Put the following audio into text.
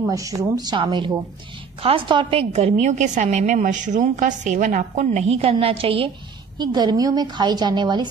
Mushroom शामिल हो। खास तौर पे गर्मियों के समय में मशरूम का सेवन आपको नहीं करना चाहिए। ये गर्मियों में खाई जाने वाली।